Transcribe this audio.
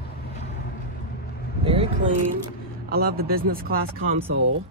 Very clean. I love the business class console.